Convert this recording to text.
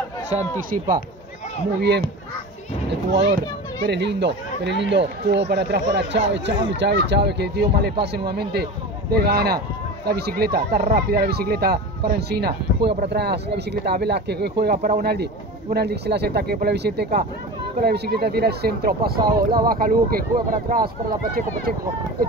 Se anticipa muy bien el jugador Pérez Lindo. Pérez Lindo jugó para atrás para Chávez, Chávez, Chávez, Chávez, que dio mal pase nuevamente. De gana la bicicleta, está rápida la bicicleta para Encina, juega para atrás la bicicleta Velázquez, que juega para Bonaldi. Bonaldi se la hace ataque para la bicicleta, tira al centro, pasado, la baja Luque, juega para atrás para la Pacheco, Pacheco, que